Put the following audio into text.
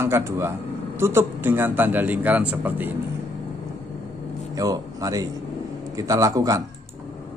Angka 2, tutup dengan tanda lingkaran seperti ini. Yuk, mari kita lakukan.